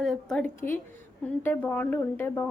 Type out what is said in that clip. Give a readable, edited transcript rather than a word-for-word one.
ఎప్పటికీ. ఉంటే బాగుండు, ఉంటే బాగుండు.